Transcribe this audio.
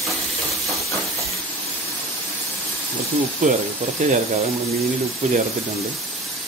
കുറച്ച് ഉപ്പ് ചേർക്കും, കുറച്ചേ ചേർക്കാതെ നമ്മൾ മീനിൽ ഉപ്പ് ചേർത്തിട്ടുണ്ട്.